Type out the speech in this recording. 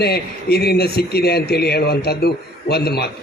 ಇದರಿಂದ ಸಿಕ್ಕಿದೆ ಅಂತೇಳಿ ಹೇಳುವಂಥದ್ದು ಒಂದು ಮಾತು.